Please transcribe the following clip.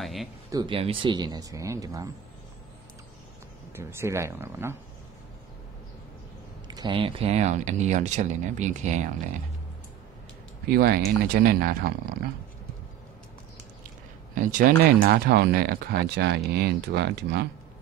ရင်သူ့ပြန်ပြီးစေ့ကျင်တယ်ဆိုရင်ဒီမှာဒီစေ့လိုက်အောင်ပဲပေါ့နော်။ခရမ်းရောင်အနီရောင်တစ်ချက်လေးနဲ့ပြီးရင်ခရမ်းရောင်လဲပြီးသွားရင်နားကြပ်နဲ့နားထောင်ပါပေါ့နော်။နားကြပ်နဲ့နားထောင်တဲ့အခါကျရင်သူကဒီမှာ။